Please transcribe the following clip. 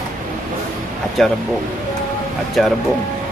Acar rebung. Acar rebung.